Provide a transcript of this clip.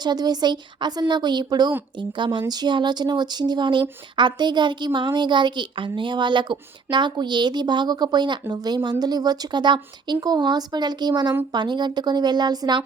చదివేసాయి. అసలు నాకు ఇప్పుడు ఇంకా మంచి ఆలోచన వచ్చింది వాణి. అత్తయ్య గారికి, మామయ్య గారికి, అన్నయ్య వాళ్ళకు నాకు ఏది బాగోకపోయినా నువ్వే మందులు ఇవ్వచ్చు కదా. ఇంకో హాస్పిటల్కి మనం పని కట్టుకొని వెళ్ళాల్సిన.